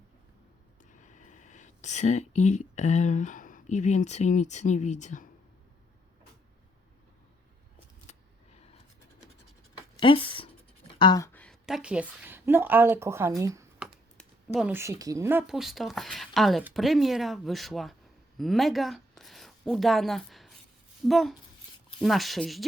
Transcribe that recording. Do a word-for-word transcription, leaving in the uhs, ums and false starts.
C I L i więcej nic nie widzę. S A. Tak jest. No ale kochani, bonusiki na pusto, ale premiera wyszła mega udana, bo na sześćdziesiąt.